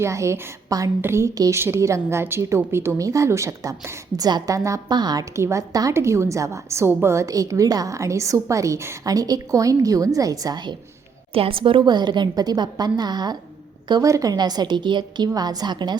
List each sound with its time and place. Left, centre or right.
0.0 s a woman's voice: right
4.2 s a woman's voice: right
4.5 s a woman's voice: right
4.9 s a woman's voice: right
5.3 s a woman's voice: right
5.9 s a woman's voice: right
9.0 s a woman's voice: right
11.5 s a woman's voice: right
14.0 s a woman's voice: right
15.4 s a woman's voice: right